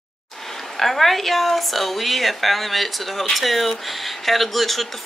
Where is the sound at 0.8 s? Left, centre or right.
Centre.